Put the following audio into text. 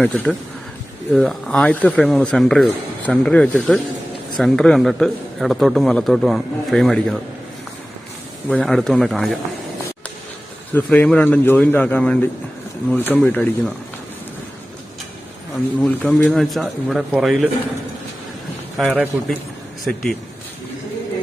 വെച്ചിട്ട് ആദ്യത്തെ ഫ്രെയിം നമ്മൾ സെൻറ്ററിൽ വെക്കും. സെൻറ്ററിൽ വെച്ചിട്ട് സെൻറ്റർ കണ്ടിട്ട് ഇടത്തോട്ടും വലത്തോട്ടുമാണ് ഫ്രെയിം അടിക്കുന്നത്. അപ്പോൾ ഞാൻ അടുത്തുകൊണ്ട് കാണിക്കാം. ഇത് ഫ്രെയിം രണ്ടും ജോയിന്റ് ആക്കാൻ വേണ്ടി നൂൽക്കമ്പി ഇട്ട് അടിക്കുന്നതാണ്. നൂൽക്കമ്പി എന്ന് വെച്ചാൽ ഇവിടെ പുറയിൽ കയറെ കൂട്ടി സെറ്റ് ചെയ്യും.